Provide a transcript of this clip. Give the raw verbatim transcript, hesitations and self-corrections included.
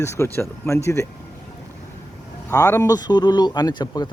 తీసుకొచ్చారు, మంచిదే. ఆరంభ సూరులు అని చెప్పక.